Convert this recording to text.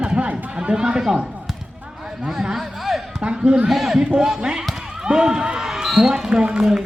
เท่าไหร่ under ข้ามไปก่อน นะคะ ตั้งขึ้นให้กับพี่ปุ๊กและบึ้ม หวดลงเลย